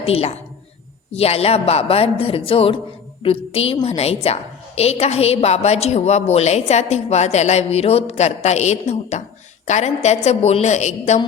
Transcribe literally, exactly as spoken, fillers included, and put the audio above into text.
दिला. याला बाबा धरजोड वृत्ती म्हणायचा. एक आहे, बाबा जेव्हा बोलायचा तेव्हा त्याला विरोध करता येत नव्हता, कारण त्याचं बोलणं एकदम.